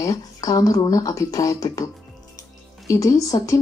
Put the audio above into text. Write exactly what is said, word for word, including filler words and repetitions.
Cameron അഭിപ്രായപ്പെട്ടു. ഇതിൽ സത്യം.